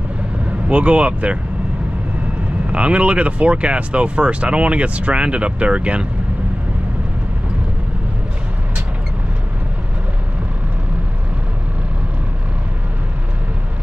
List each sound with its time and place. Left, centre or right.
0.7 s speech: right
2.6 s speech: right